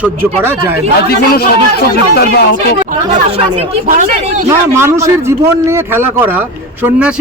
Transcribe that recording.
সহ্য করা যায় না। আজকে কোনো সদস্য গ্রেপ্তার বা আহত? না, মানুষের জীবন নিয়ে খেলা করা, সন্ন্যাসী।